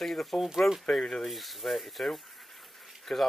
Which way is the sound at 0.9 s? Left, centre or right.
Centre.